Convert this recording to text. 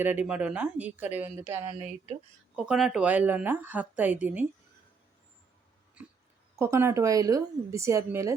Ready ಮಾಡೋಣ. ಈ ಕಡೆ ಒಂದು ಪ್ಯಾನನ್ನು ಇಟ್ಟು ಕೊಕೊನಟ್ ಆಯಿಲನ್ನು ಹಾಕ್ತಾಯಿದ್ದೀನಿ. ಕೊಕೊನಟ್ ಆಯಿಲು ಬಿಸಿ ಆದಮೇಲೆ.